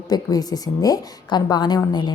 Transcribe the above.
ఎక్కువ వేసేసింది, కానీ బాగానే ఉన్నాయి.